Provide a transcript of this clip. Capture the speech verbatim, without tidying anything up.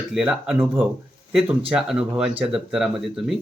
घेतलेला अनुभव ते तुमच्या अनुभवांच्या दप्तरामध्ये तुम्ही.